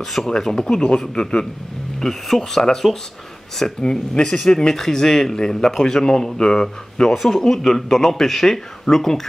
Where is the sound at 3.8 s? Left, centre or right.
Left.